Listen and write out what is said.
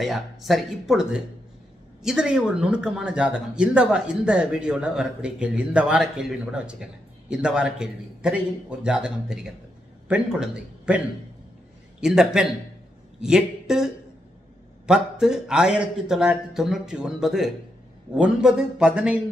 தயார். சரி, இப்பொழுது இதிலேயே ஒரு நுணுக்கமான ஜாதகம். இந்த வீடியோவில் வரக்கூடிய கேள்வி, இந்த வார கேள்வின்னு கூட வச்சுக்கோங்க. இந்த வார கேள்வி, திரையில் ஒரு ஜாதகம் தெரிகிறது. பெண் குழந்தை, பெண். இந்த பெண் 8/10/1999 9:15.